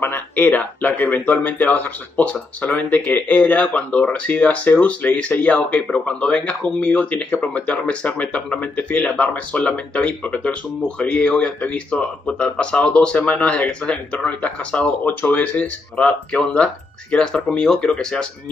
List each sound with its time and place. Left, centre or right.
0.0 s speech: left; by 18.3 s centre